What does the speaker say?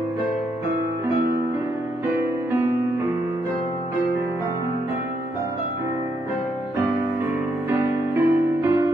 (no speech)